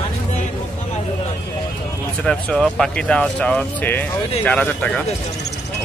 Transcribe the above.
Full setup সহ পাখি দেওয়া চাওয়া হচ্ছে 4000 টাকা।